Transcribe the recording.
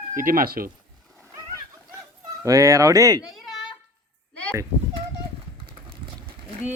ఇటు మాసు. ఏ రౌడీ. ఇది.